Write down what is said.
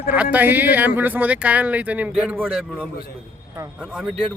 आता ही ॲम्ब्युलन्स मध्ये काय आणलं इथं नेमकं? डेड बॉडी आहे म्हणून ॲम्ब्युलन्समध्ये आणि आम्ही डेड.